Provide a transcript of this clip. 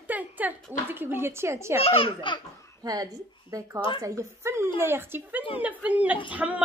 Tiens tiens، ولدي كيقول لي tiens tiens، عطيني زعما. هادي ديكور حتى هي فنه يا أختي، فنه فنه كتحمر.